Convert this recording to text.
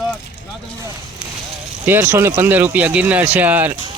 1315 રૂપિયા ગિરનાર 4.